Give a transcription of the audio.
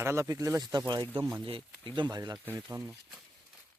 झाडाला पिकलेलं सीताफळ एकदम म्हणजे एकदम भारी लागतं मित्रांनो.